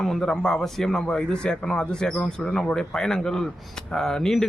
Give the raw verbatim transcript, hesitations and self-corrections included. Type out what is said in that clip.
வந்து ரொம்ப அவசியம். நம்ம இது சேர்க்கணும், அது சேர்க்கணும்னு சொல்லிட்டு நம்மளுடைய பயணங்கள் நீண்டு.